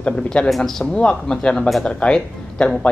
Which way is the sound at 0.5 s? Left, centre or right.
Centre.